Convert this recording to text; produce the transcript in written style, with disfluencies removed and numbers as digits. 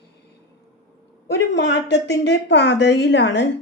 ഒരു മാറ്റത്തിന്റെ പാതയിലാണ്.